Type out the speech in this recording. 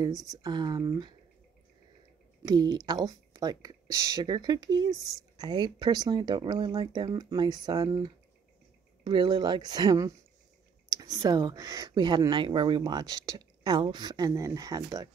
Is the Elf like sugar cookies. I personally don't really like them. My son really likes them. So we had a night where we watched Elf and then had the